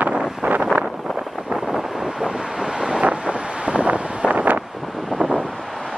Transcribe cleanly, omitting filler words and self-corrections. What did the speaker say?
(no speech)